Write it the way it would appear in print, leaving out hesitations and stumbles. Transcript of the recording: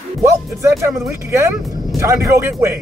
Well, it's that time of the week again. Time to go get weighed.